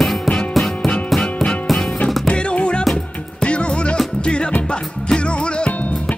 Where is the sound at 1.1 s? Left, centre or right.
Centre.